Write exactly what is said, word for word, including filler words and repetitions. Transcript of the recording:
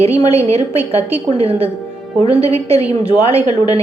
எரிமலை நெருப்பை கக்கிக் கொண்டிருந்தது. கொழுந்து விட்டெரியும் ஜுவாலைகளுடனே.